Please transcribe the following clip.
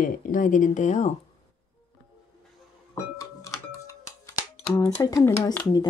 넣어야 되는데요. 설탕도 넣었습니다.